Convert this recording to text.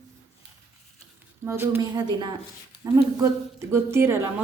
ಮಧುಮೇಹ ದಿನ ನಮಗೆ ಗೊತ್ತಿರಲ್ಲ.